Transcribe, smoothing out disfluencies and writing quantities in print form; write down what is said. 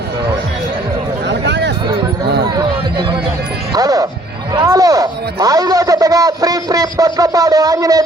Hello hello, ఐదో జతగా శ్రీ శ్రీ పొట్లపాడు ఆంజనేయ.